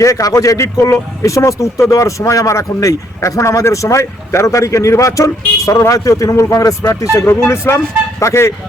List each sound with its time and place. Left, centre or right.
0.0 s speech: left
7.3 s speech: left